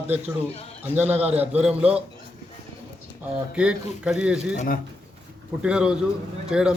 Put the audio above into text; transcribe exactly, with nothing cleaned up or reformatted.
అధ్యక్షుడు అంజన్న గారి ఆధ్వర్యంలో ఆ, కేక్ కట్ చేసి పుట్టినరోజు చేయడం.